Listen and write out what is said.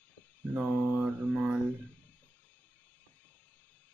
Normal.